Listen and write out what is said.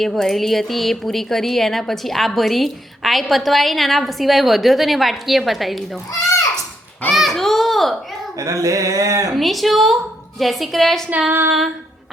એ ભરેલી હતી એ પૂરી કરી, એના પછી આ ભરી, આ પતવાઈ ને આના સિવાય વધ્યો તો ને વાટકીએ પતાવી દીધો. શું? એને લે એમ. નિશુ, જય શ્રી કૃષ્ણ.